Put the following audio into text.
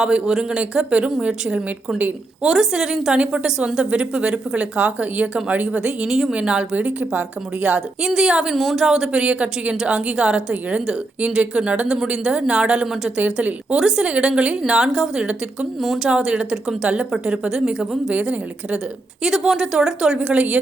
ஒருங்கிணைக்க பெரும் முயற்சிகள் மேற்கொண்டேன். ஒரு சிலரின் தனிப்பட்ட சொந்த விருப்பு வெறுப்புகளுக்காக இயக்கம் அழிவதை இனியும் என்னால் வேடிக்கை பார்க்க முடியாது. இந்தியாவின் மூன்றாவது பெரிய கட்சி என்ற அங்கீகாரத்தை இழந்து இன்றைக்கு நடந்து முடிந்த நாடாளுமன்ற தேர்தலில் ஒரு சில இடங்களில் நான்காவது இடத்திற்கும் மூன்றாவது இடத்திற்கும் தள்ளப்பட்டிருப்பது மிகவும் வேதனை அளிக்கிறது. இதுபோன்ற தொடர் தோல்விகளை